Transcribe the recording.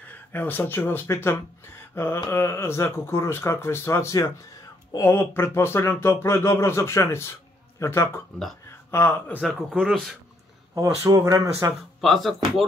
Evo sad ću vas pitam za kukuruz kakva je situacija. Ovo, pretpostavljam, toplo je dobro za pšenicu, je li tako? Da. A za kukuruz, ovo suvo vreme sad? Pa za kukuruz